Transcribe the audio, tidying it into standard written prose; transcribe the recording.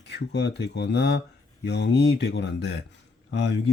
Q가 되거나 0이 되거나인데, 아, 여기.